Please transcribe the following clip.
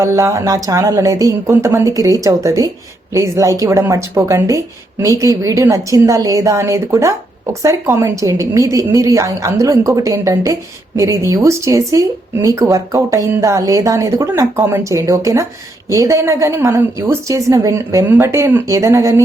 వల్ల నా ఛానల్ అనేది ఇంకొంతమందికి రీచ్ అవుతుంది. ప్లీజ్ లైక్ ఇవ్వడం మర్చిపోకండి. మీకు ఈ వీడియో నచ్చిందా లేదా అనేది కూడా ఒకసారి కామెంట్ చేయండి. మీరు అందులో ఇంకొకటి ఏంటంటే, మీరు ఇది యూస్ చేసి మీకు వర్కౌట్ అయిందా లేదా అనేది కూడా నాకు కామెంట్ చేయండి, ఓకేనా? ఏదైనా కానీ మనం యూస్ చేసిన వెంబటే ఏదైనా కానీ.